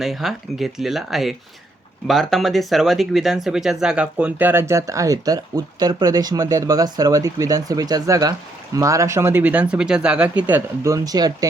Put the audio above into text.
हा घेतलेला आहे. भारतामध्ये सर्वाधिक विधानसभेच्या जागा कोणत्या राज्यात आहेत? तर उत्तर प्रदेशमध्ये आहेत बघा सर्वाधिक विधानसभेच्या जागा. महाराष्ट्रामध्ये विधानसभेच्या जागा किती आहेत? 288.